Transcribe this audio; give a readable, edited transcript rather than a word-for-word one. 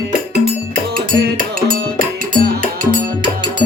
ওহে নদী নালা।